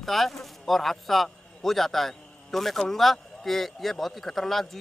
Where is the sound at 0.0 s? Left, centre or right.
Centre.